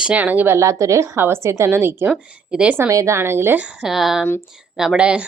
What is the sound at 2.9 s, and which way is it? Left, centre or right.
Speech, right.